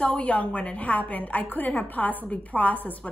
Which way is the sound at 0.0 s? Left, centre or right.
Left.